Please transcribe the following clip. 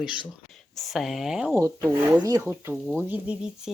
Вийшло. Все, готові, готові, дивіться.